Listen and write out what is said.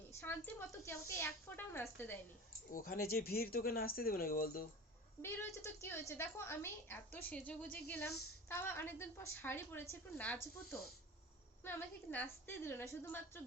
শান্তি মতো কি আমাকে এক ফোঁটাও নাচতে দেয়নি। ওখানে যে ভিড়, তোকে নাচতে দেবে নাকি বলতো? ভিড় হয়েছে তো কি হয়েছে, দেখো আমি এত সেজে গুজে গেলাম, তাও অনেকদিন পর শাড়ি পরেছি, একটু নাচবো তো। না, আমাকে নাচতে দিল না, শুধুমাত্র।